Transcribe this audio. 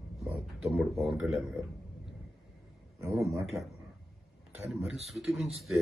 మా తమ్ముడు పవన్ కళ్యాణ్ గారు ఎవరో మాట్లాడరు, కానీ మరి శృతి మించితే.